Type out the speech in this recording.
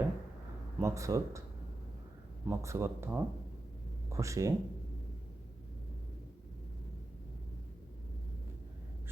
মকসুদ, মকসুদ অর্থ খুশি।